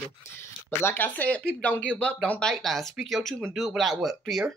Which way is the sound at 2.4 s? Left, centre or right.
Centre.